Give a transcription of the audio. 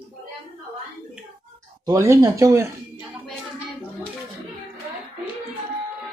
Tuwalya niya, chow eh.